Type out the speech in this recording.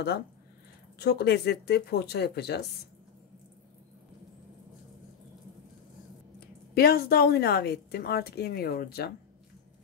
Çok lezzetli poğaça yapacağız. Biraz daha un ilave ettim. Artık elimi yoğuracağım.